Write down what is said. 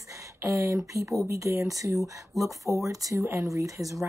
And people began to look forward to and read his writings.